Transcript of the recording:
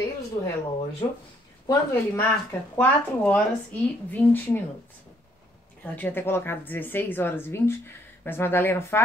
Do relógio, quando ele marca 4 horas e 20 minutos. Ela tinha até colocado 16 horas e 20, mas Madalena faz.